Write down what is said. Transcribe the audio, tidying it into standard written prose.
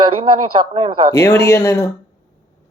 అడిగిందని చెప్పలేను సార్. ఏమడిగాను నేను?